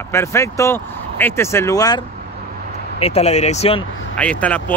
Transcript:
Perfecto, este es el lugar, esta es la dirección, ahí está la